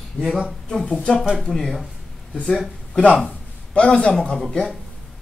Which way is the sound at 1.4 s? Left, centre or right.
Centre.